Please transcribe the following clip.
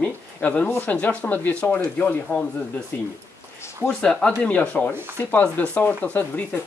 Edhe në moshën 16 vjeçare djali i Hamzës Besimi. Kurse Adem Jashari, sipas Besartit, thotë vritet.